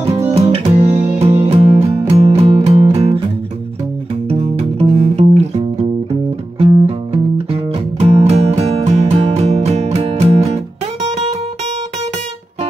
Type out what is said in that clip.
To me.